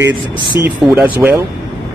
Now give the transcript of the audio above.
With seafood as well.